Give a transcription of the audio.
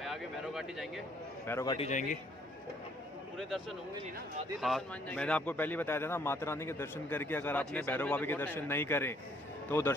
आगे भैरव घाटी जाएंगे। भैरव घाटी जाएंगे, पूरे दर्शन होंगे नहीं ना, आधे हाँ, दर्शन मान जाएंगे। मैंने आपको पहले ही बताया था ना, माता रानी के दर्शन करके अगर आपने भैरव बाबा के दर्शन नहीं करे तो।